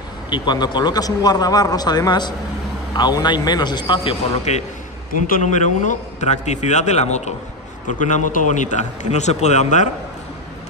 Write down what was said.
Y cuando colocas un guardabarros, además, aún hay menos espacio, por lo que, punto número uno, practicidad de la moto. Porque una moto bonita que no se puede andar,